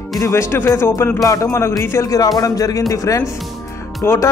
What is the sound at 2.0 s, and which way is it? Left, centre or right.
Speech, left.